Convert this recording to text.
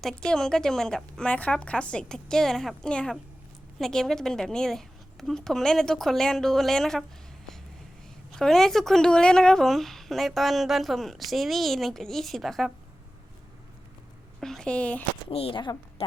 Texture มันก็จะเหมือนกับ Minecraft Classic Texture นะครับ เนี่ยครับ ในเกมก็จะเป็นแบบนี้เลย ผมเล่นให้ทุกคนเล่นดูเลยนะครับ ผมเล่นให้ทุกคนดูเลยนะครับผม ในตอนผมซีรีส์1.20อะครับ โอเค นี่นะครับ